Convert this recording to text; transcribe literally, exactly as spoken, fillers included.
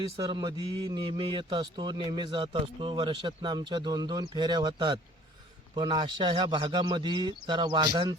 परिसरमध्ये नेहमी येत असतो, नेहमी जात असतो. वर्षातनं आमच्या दोन दोन फेऱ्या होतात, पण अशा ह्या भागामध्ये जरा वाघां.